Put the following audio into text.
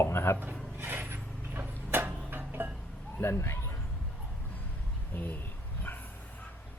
นะครับ ด้านใน นี่